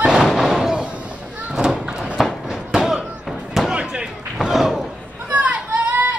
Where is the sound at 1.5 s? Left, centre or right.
Centre.